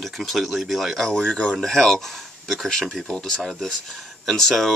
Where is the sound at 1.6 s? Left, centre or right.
Centre.